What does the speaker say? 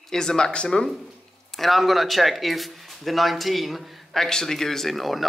is the maximum, and I'm gonna check if the 19 actually goes in or not.